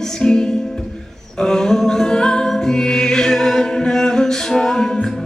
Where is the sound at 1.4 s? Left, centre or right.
Centre.